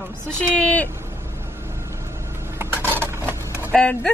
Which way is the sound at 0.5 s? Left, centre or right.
Centre.